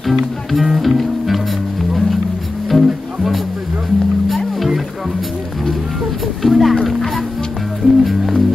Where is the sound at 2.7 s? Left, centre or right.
Right.